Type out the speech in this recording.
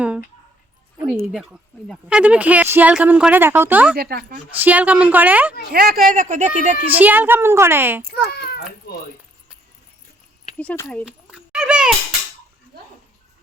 ওরে এই দেখো, এই দেখো। হ্যাঁ, তুমি খেয়ে শিয়াল কেমন করে দেখাও তো। এই যে টাকা। শিয়াল কেমন করে? হ্যাঁ, কই দেখো, দেখি দেখি। শিয়াল কেমন করে? কিসের ফাইল?